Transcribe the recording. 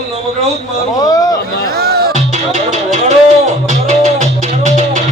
ન વગડાવું તો મારું. વગાડો.